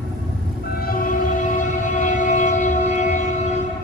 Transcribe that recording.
(no speech)